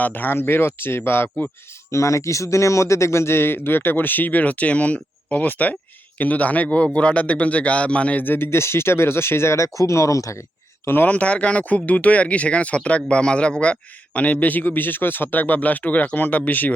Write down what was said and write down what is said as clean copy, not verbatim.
ধান বের হচ্ছে বা মানে কিছুদিনের মধ্যে দেখবেন যে দু একটা করে শীষ বের হচ্ছে এমন অবস্থায়, কিন্তু ধানের গোড়াটা দেখবেন যে মানে যে দিক দিয়ে শীষটা বের হচ্ছে সেই জায়গাটা খুব নরম থাকে। তো নরম থাকার কারণে খুব দ্রুতই আর কি সেখানে ছত্রাক বা মাজরা পোকা, মানে বেশি বিশেষ করে ছত্রাক বা ব্লাস্ট রোগের আক্রমণটা বেশি।